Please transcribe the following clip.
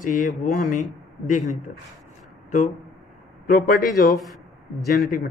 चाहिए वो हमें देखने था। तो properties of genetic.